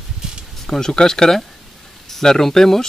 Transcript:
Con su cáscara la rompemos.